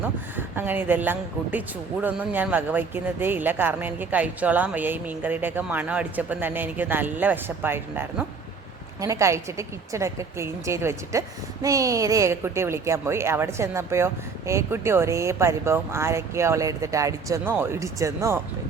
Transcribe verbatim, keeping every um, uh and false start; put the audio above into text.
അങ്ങനെ ഇതെല്ലാം കൂട്ടി ചൂടൊന്നും ഞാൻ വകവയ്ക്കുന്നതേ ഇല്ല, കാരണം എനിക്ക് കഴിച്ചോളാൻ വയ്യ. ഈ മീൻകറിയുടെയൊക്കെ മണം അടിച്ചപ്പം തന്നെ എനിക്ക് നല്ല വിശപ്പായിട്ടുണ്ടായിരുന്നു. അങ്ങനെ കഴിച്ചിട്ട് കിച്ചണൊക്കെ ക്ലീൻ ചെയ്ത് വെച്ചിട്ട് നേരെ ഏകക്കുട്ടിയെ വിളിക്കാൻ പോയി. അവിടെ ചെന്നപ്പോഴോ ഏക്കുട്ടി ഒരേ പരിഭവം, ആരൊക്കെയോ അവളെ എടുത്തിട്ട് അടിച്ചെന്നോ ഇടിച്ചെന്നോ.